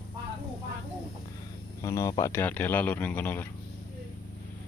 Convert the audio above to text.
Ono Pak Adela lur ning kono lur.